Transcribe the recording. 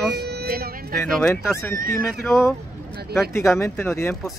De 90 centímetros prácticamente no tienen posibilidad.